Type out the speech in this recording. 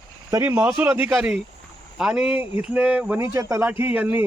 तरी महसूल अधिकारी आणि इथले वणीचे तलाठी यांनी.